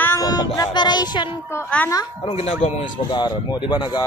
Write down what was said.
Ang preparation ko, ano? Anong ginagawa mo ngayon sa pag-aaral mo? Di ba nag